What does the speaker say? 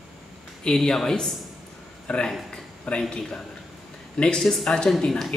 Area wise ranking rather. Next is Argentina.